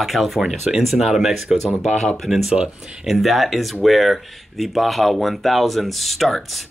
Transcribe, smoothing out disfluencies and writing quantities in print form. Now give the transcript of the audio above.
California. So Ensenada, Mexico. It's on the Baja Peninsula, and that is where the Baja 1000 starts.